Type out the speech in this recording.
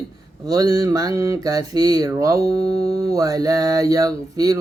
যুলমান কাসীরাও ওয়ালা ইয়াগফিরু।